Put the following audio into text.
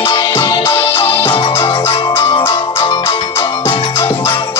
(no speech)